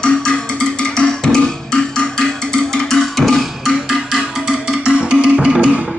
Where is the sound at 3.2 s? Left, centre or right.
Centre.